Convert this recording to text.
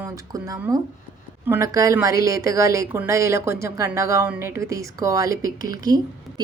ఉంచుకుందాము. మునక్కాయలు మరీ లేతగా లేకుండా ఇలా కొంచెం కండగా ఉండేటివి తీసుకోవాలి పికిల్కి.